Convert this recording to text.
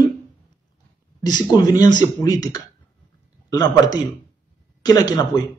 Di si konveniensia politika na partidu, kila ki na pui.